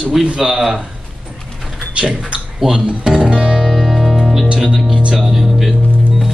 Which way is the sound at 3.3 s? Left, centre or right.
Right.